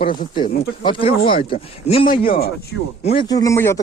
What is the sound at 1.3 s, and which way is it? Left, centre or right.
Speech, centre.